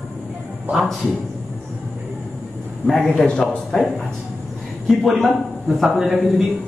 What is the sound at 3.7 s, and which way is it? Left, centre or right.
Speech, left.